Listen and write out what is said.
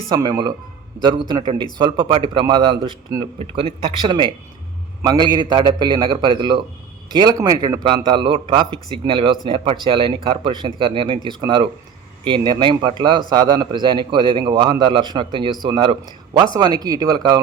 సమయంలో జరుగుతున్నటువంటి స్వల్పపాటి ప్రమాదాలను దృష్టిని పెట్టుకొని తక్షణమే మంగళగిరి తాడేపల్లి నగర పరిధిలో కీలకమైనటువంటి ప్రాంతాల్లో ట్రాఫిక్ సిగ్నల్ వ్యవస్థను ఏర్పాటు చేయాలని కార్పొరేషన్ అధికారులు నిర్ణయం తీసుకున్నారు. ఈ నిర్ణయం పట్ల సాధారణ ప్రజానీకం, అదేవిధంగా వాహనదారులు హర్షం వ్యక్తం చేస్తున్నారు. వాస్తవానికి ఇటీవల కాలంలో.